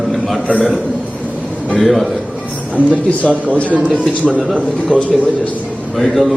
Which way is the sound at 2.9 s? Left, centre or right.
Left.